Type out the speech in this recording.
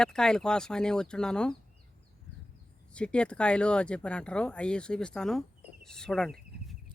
ఈతకాయల కోసం అని వచ్చున్నాను. చిట్టి ఈతకాయలు అని చెప్పని అంటారు, అవి చూపిస్తాను చూడండి.